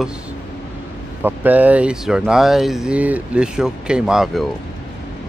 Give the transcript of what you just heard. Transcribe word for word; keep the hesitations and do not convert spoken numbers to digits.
Papéis, jornais e lixo queimável.